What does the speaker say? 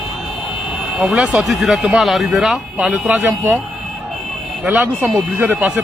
On voulait sortir directement à la Riviera par le troisième pont. Mais là, nous sommes obligés de passer.